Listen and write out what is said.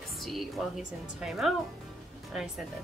60 while he's in timeout. And I said that.